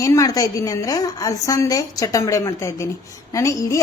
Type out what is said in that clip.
ಏನು ಮಾಡ್ತಾ ಇದ್ದೀನಿ ಅಂದರೆ ಅಲಸಂದೆ ಚಟ್ಟಂಬಡೆ ಮಾಡ್ತಾ ಇದ್ದೀನಿ. ನಾನು ಇಡೀ.